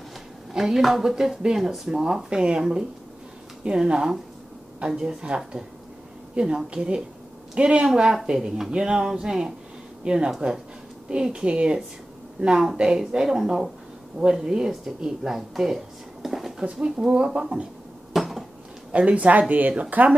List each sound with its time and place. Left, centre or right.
0.5 s a woman's voice: centre
16.8 s speech: centre
18.1 s dishes: centre
18.9 s speech: right